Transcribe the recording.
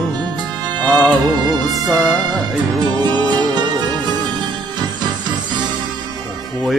青さよ。微笑。